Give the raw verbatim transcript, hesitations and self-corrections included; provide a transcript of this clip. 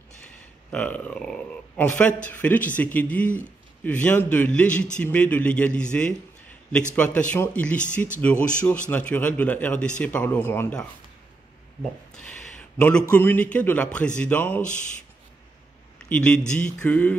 Euh, en fait, Félix Tshisekedi vient de légitimer, de légaliser l'exploitation illicite de ressources naturelles de la R D C par le Rwanda. Bon. Dans le communiqué de la présidence, il est dit que